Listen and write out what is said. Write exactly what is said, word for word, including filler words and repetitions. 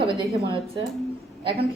হবে দেখে মনে হচ্ছে এখন।